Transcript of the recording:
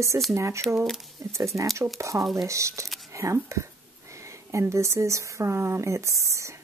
This is natural, it says natural polished hemp, and this is from, it's